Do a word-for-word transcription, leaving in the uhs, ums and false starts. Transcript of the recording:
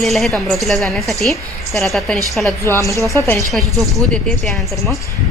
आहेत अमरावतीला जाण्यासाठी. तर आता तनिष्काला जो म्हणजे कसं तनिष्काची झोप होऊ देते, त्यानंतर मग.